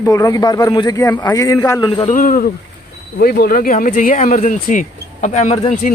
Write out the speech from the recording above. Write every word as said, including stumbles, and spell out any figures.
बोल रहा हूँ कि बार बार मुझे कि ये निकाल लो, निकालो, रुक, रुक, रुक। वही बोल रहा हूँ कि हमें चाहिए इमरजेंसी। अब इमरजेंसी।